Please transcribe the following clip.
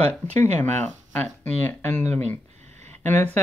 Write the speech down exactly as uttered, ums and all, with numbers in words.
But two came out at the end of the week. And it said.